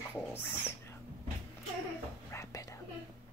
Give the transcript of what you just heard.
Wrap it up. Wrap it up.